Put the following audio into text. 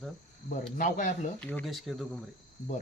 बरं, नाव काय आपलं? योगेश केदू गुमरे. बरं.